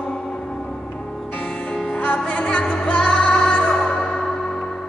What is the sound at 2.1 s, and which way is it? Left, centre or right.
Music, left.